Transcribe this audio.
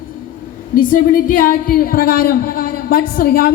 Disability act പ്രകാരം buds.